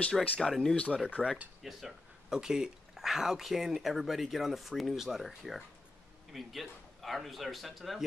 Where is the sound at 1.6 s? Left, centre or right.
Centre.